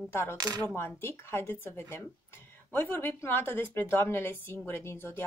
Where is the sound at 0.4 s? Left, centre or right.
Right.